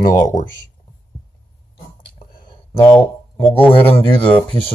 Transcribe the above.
Vanilla ores. Now we'll go ahead and do the pieces.